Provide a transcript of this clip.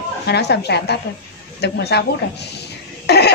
Nó nói sàm sàm tắt rồi. Được 16 phút rồi.